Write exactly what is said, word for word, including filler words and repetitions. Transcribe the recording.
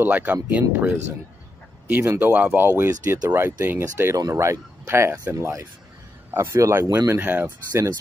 Like I'm in prison, even though I've always did the right thing and stayed on the right path in life. I feel like women have sentenced.